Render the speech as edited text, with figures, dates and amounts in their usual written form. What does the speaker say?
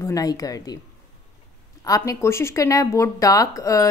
भुनाई कर दी। आपने कोशिश करना है बहुत डार्क।